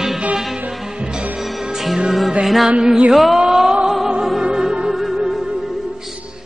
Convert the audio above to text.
Till then I'm yours.